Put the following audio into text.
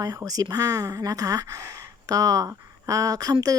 2565 นะคะ ก็ คำเตือน